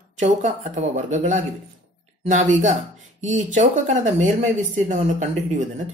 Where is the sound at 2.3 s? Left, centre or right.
Right.